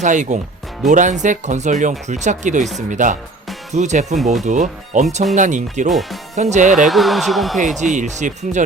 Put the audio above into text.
420 노란색 건설용 굴착기도 있습니다. 두 제품 모두 엄청난 인기로 현재 레고 공식 홈페이지 일시 품절.